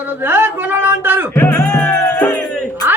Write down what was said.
ఏ గొల్లడు అంటారు.